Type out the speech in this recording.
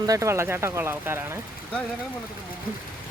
സ്വന്തമായിട്ട് വെള്ളച്ചാട്ടമൊക്കെ ഉള്ള ആൾക്കാരാണ്.